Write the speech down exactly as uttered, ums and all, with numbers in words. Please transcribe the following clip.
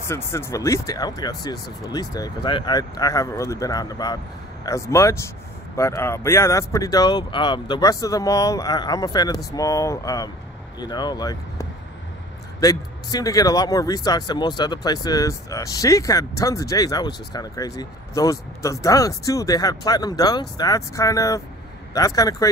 Since, since release day. I don't think I've seen it since release day because I, I, I haven't really been out and about as much. But, uh, but yeah, that's pretty dope. Um, the rest of the mall, I, I'm a fan of this mall. Um, you know, like they seem to get a lot more restocks than most other places. Uh, Sheik had tons of J's. That was just kinda crazy. Those, those dunks too. They had platinum dunks. That's kind of, that's kind of crazy.